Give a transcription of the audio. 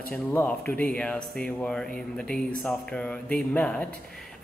In love today as they were in the days after they met.